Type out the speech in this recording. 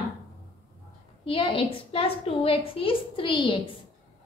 Here x plus 2x is 3x.